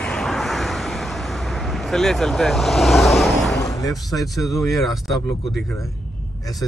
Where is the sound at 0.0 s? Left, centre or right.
Centre.